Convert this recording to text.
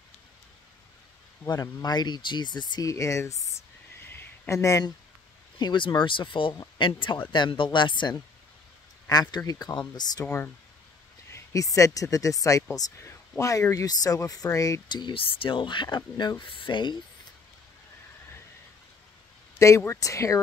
What a mighty Jesus he is. And then he was merciful and taught them the lesson after he calmed the storm. He said to the disciples, "Why are you so afraid? Do you still have no faith?" They were terrified.